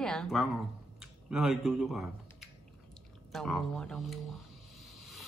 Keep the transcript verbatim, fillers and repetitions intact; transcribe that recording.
Quá ngon. Nó hơi chua chút à. Đầu mùa, đầu mùa.